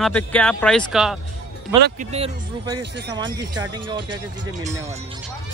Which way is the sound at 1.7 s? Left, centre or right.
Centre.